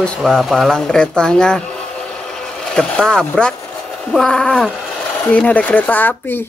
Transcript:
Wah, palang keretanya ketabrak. Wah, ini ada kereta api.